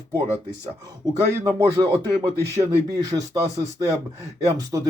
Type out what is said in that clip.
Впоратися. Україна може отримати ще не більше 100 систем М190.